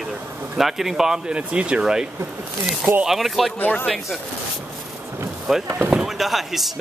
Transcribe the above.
Not getting bombed, and it's easier, right? Cool. I'm going to collect more things. What? No one dies.